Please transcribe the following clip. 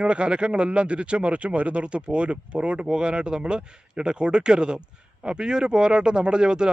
ഇങ്ങനെയുള്ള കലക്കങ്ങളെല്ലാം തിരിച്ചും മറിച്ചും വരുന്നിടത്ത് പോലും പുറകോട്ട് പോകാനായിട്ട് നമ്മൾ ഇട കൊടുക്കരുത്. അപ്പോൾ ഈ ഒരു പോരാട്ടം നമ്മുടെ ജീവിതത്തിൽ.